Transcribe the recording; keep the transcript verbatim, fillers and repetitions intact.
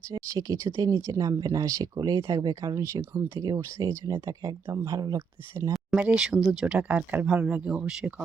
সে কিছুতেই নিচে নামবে না, সে কোলেই থাকবে, কারণ সে ঘুম থেকে উঠছে, এই জন্য তাকে একদম ভালো লাগতেছে না। আমার এই সৌন্দর্যটা কার কার ভালো লাগে অবশ্যই।